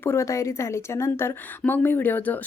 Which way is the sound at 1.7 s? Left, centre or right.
Left.